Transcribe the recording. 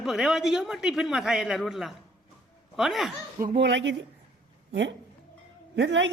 લગભગ રહેવા દીજો, ટિફિનમાં થાય એટલે રોટલા. હો ને, ભૂખ બહુ લાગી હતી? હે, નથી લાગી?